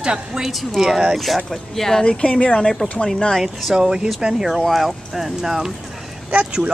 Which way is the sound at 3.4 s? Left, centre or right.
Centre.